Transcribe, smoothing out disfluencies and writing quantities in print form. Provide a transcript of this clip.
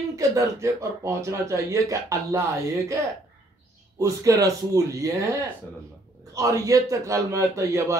के दर्जे पर पहुंचना चाहिए कि अल्लाह एक है, उसके रसूल ये हैं और ये कलमा तय्यबा।